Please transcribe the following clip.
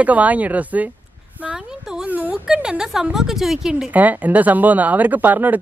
ഒക്കെ വാങ്ങി ഡ്രസ്സ് വാങ്ങി തോന്നുന്നു. നോക്കണ്ട്, എന്താ സംഭവം ഒക്കെ ചോദിക്കണ്ട്. എന്താ സംഭവം അവർക്ക് പറഞ്ഞു.